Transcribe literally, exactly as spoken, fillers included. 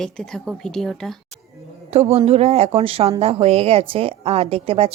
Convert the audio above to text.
দেখতে থাকো ভিডিওটা। তো বন্ধুরা, এখন সন্ধ্যা হয়ে গেছে আর দেখতে পাচ্ছ।